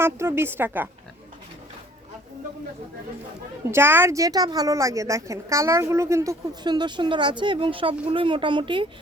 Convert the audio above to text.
মাত্র 20 টাকা। যার যেটা ভালো লাগে দেখেন, কালারগুলো কিন্তু খুব সুন্দর সুন্দর আছে এবং সবগুলোই মোটামুটি।